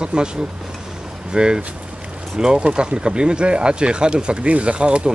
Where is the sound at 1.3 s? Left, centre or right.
Centre.